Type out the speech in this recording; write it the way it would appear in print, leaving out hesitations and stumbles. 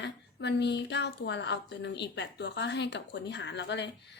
มันมี 9 ตัวเราเอาตัวหนึ่งอีก 8 ตัวก็ให้กับคนที่หารเราก็เลย